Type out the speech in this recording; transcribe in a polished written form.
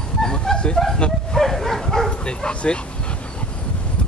Sit. No. Hey, sit.